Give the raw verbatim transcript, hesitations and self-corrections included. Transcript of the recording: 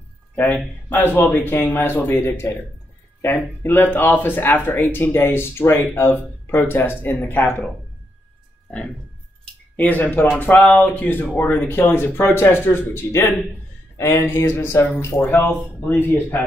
Okay? Might as well be king, might as well be a dictator. Okay? He left office after eighteen days straight of protest in the capital. Okay? He has been put on trial, accused of ordering the killings of protesters, which he did, and he has been suffering from poor health. I believe he has passed.